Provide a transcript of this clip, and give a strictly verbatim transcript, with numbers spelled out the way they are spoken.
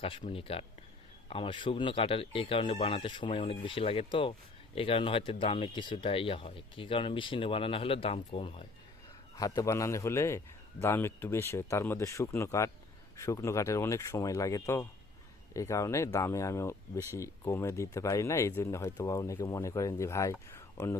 আকাশমণি কাঠ। আমার শুকনো কাঠের এই কারণে বানাতে সময় অনেক বেশি লাগে, তো এই কারণে হয়তো দামে কিছুটা ইয়ে হয়। কী কারণে মেশিনে বানানো হলে দাম কম হয়, হাতে বানানো হলে দাম একটু বেশি হয়। তার মধ্যে শুকনো কাঠ, শুকনো কাঠের অনেক সময় লাগে, তো এই কারণে দামে আমি বেশি কমে দিতে পারি না। এই জন্য হয়তো বা অনেকে মনে করেন যে ভাই অন্য।